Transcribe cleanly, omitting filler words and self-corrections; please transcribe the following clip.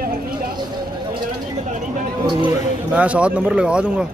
और वो है, तो मैं 7 नंबर लगा दूंगा।